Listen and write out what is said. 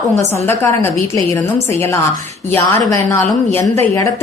உங்க சொந்தக்காரங்க வீட்டுல இருந்தும் செய்யலாம். யாரு வேணாலும் எந்த இடத்துல